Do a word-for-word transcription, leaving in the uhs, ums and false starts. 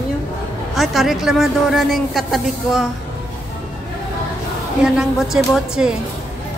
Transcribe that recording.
Ay, kareklamadora ng katabi ko. Yan ang botse-botse.